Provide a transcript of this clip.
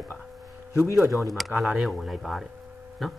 ပါ။ယူပြီးတော့ကျွန်တော်ဒီမှာ color ထဲကိုဝင်လိုက်ပါတဲ့နော်။